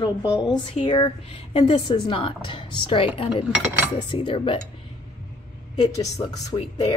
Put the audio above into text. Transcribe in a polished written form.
Little bowls here, and this is not straight. I didn't fix this either, but it just looks sweet there.